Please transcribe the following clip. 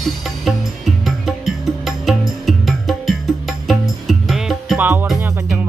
Ini powernya kenceng.